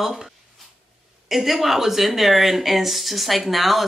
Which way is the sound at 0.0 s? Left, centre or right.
Centre.